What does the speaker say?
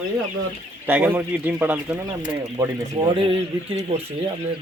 আপনার টাইগার মুরগি ডিম পাড়ার জন্য না আপনি body machine? Body বিক্রি করছি আপনার।